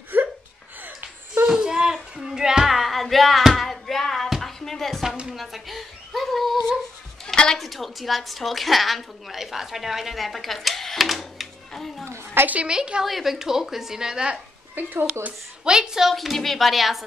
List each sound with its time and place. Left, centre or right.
0.1 s gasp: right
0.8 s wheeze: right
1.5 s child singing: centre
2.7 s music: centre
5.3 s a sound: centre
7.5 s a woman's voice: centre
12.6 s a woman's voice: right
13.0 s a woman's voice: centre
14.8 s speech: right
15.6 s a woman's voice: centre